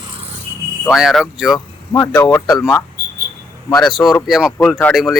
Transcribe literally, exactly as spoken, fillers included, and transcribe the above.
તો અહીંયા રખજો માધવ હોટલમાં. મારે સો રૂપિયામાં ફૂલ થાળી મળી.